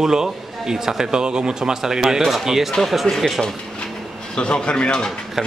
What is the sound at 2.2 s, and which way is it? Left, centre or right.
Speech, centre.